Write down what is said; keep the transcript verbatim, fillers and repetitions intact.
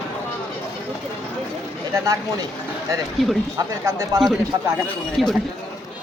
এটা নাগমণি, সাপের কান্দে পাড়া দিলে সাপে আঘাত করবে।